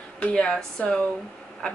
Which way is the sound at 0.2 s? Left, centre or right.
Centre.